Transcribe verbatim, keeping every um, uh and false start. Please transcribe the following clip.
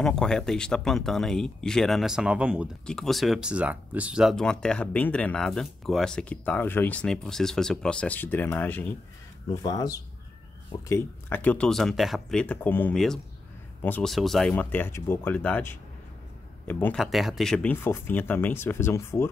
Forma correta aí de estar plantando aí e gerando essa nova muda. O que que você vai precisar? Você vai precisar de uma terra bem drenada, igual essa aqui tá. Eu já ensinei para vocês fazer o processo de drenagem aí no vaso, ok? Aqui eu tô usando terra preta comum mesmo. Bom, se você usar aí uma terra de boa qualidade, é bom que a terra esteja bem fofinha também, você vai fazer um furo.